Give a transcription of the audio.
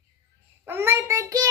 मम्मा इधर।